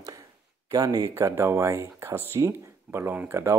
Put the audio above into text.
Kane ka dawai Khasi ba long ka dawai.